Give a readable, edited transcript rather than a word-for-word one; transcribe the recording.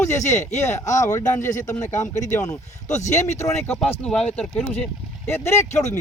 જે છે એ આ વરદાન જે છે તમને કામ કરી દેવાનું. તો જે મિત્રોને કપાસનું વાવેતર કર્યું છે એ દરેક ખેડૂત.